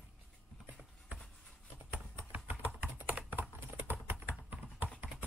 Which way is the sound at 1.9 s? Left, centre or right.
Right.